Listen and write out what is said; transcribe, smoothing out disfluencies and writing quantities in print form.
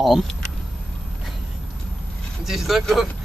Tusen takk.